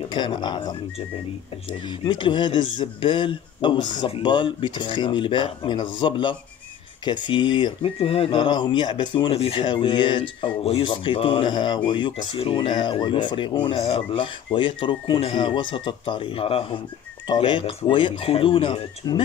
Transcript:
كان أعظم. مثل هذا الزبال أو الزبال بتفخيم الباء من الزبلة كثير، نراهم يعبثون بالحاويات ويسقطونها ويكسرونها ويفرغونها ويتركونها وسط الطريق ويأخذون.